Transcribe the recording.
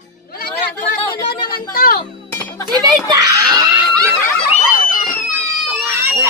Wala na, tulo naman to. Si Binda!